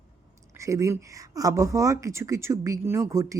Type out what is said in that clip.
সেদিন আবহাওয়া কিছু কিছু বিঘ্ন ঘটিয়ে।